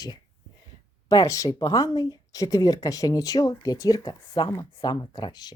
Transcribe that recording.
Перший поганий, четвірка ще нічого, п'ятірка саме-саме краще.